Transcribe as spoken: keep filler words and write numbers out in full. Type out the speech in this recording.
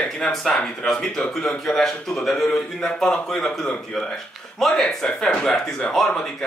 Senki nem számít rá, az mitől külön kiadás, hogy tudod előre, hogy ünnep van, akkor jön a külön kiadás. Majd egyszer február tizenharmadikán.